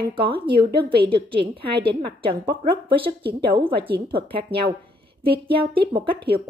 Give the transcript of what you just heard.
Có nhiều đơn vị được triển khai đến mặt trận Pokrovsk với sức chiến đấu và chiến thuật khác nhau. Việc giao tiếp một cách hiệu